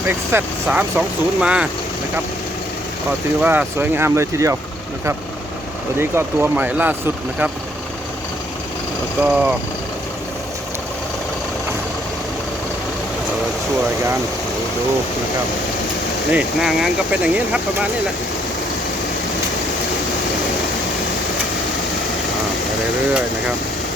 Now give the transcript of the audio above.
XZ 320 มานะครับ ก็ถือว่าสวยงามเลยทีเดียวนะครับ ตัวนี้ก็ตัวใหม่ล่าสุดนะครับ แล้วก็ เราช่วยกันดูนะครับ นี่หน้างานก็เป็นอย่างนี้นะครับประมาณนี้แหละ ไปเรื่อยๆนะครับ